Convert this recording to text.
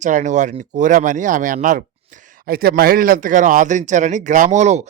వారిని కోరామని ఆమె అన్నారు. అయితే మహిళలు ఎంతగానో ఆదరించారని, గ్రామంలో